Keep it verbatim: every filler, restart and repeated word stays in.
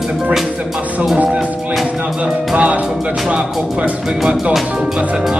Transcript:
Embrace and my soul's displaced. Now the vibes from the tribe called Quest bring my thoughts so blessed.